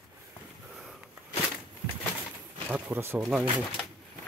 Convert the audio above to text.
At kawr a sawhna a ni hei.